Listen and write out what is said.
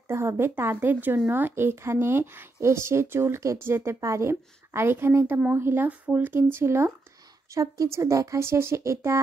হবে, তাদের জন্য এখানে এসে চুল কেটে যেতে পারে। আর এখানে একটা মহিলা ফুল কিনছিল। সব কিছু দেখা শেষে এটা।